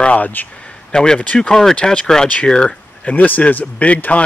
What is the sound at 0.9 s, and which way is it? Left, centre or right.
Speech, centre.